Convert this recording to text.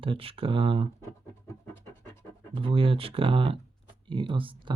Teczka, dwójeczka i ostatnia.